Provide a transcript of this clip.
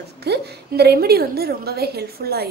இந்த ரெமெடி வந்து ரொம்பவே ஹெல்ப்ஃபுல்லாக.